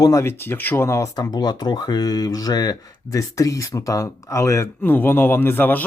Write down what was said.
Навіть якщо вона у вас там була трохи вже десь тріснута, але, ну, воно вам не заважає.